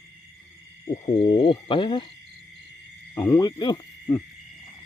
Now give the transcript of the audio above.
โอ้โห ไปไป เอาอีกเร็ว